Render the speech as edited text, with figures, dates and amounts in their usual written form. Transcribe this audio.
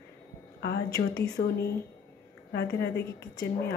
आज ज्योति सोनी राधे राधे के किचन में।